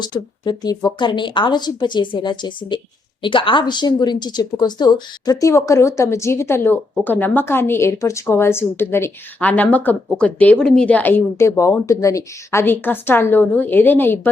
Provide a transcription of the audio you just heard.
ప్రతి ఒక్కరిని ఆలోచింపచేసేలా చేసింది. ఇక ఆ విషయం గురించి చెప్పుకొస్తూ ప్రతి ఒక్కరూ తమ జీవితంలో ఒక నమ్మకాన్ని ఏర్పరచుకోవాల్సి ఉంటుందని, ఆ నమ్మకం ఒక దేవుడి మీద అయి ఉంటే బాగుంటుందని, అది కష్టాల్లోనూ ఏదైనా ఇబ్బంది.